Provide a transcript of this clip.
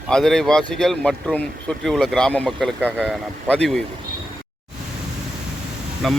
அதிரைவாசிகள் மற்றும் சுற்றியுள்ள கிராம மக்களுக்காக நான் பதிவு இது. நம்ம.